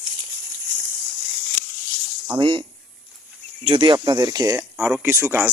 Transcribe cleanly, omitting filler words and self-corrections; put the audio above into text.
আমি যদি আপনাদেরকে আরও কিছু গাছ